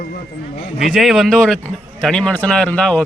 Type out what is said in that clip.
விஜய் வந்து ஒரு தனி மனுஷனாக இருந்தால்.